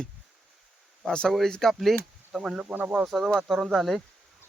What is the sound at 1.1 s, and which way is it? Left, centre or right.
Speech, centre.